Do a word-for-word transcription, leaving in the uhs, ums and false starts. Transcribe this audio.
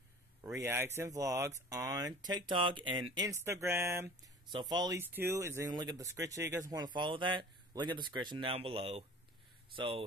Reacts and Vlogs on TikTok and Instagram. So follow these two, and then link in the description. You guys want to follow that? Link in the description down below. So.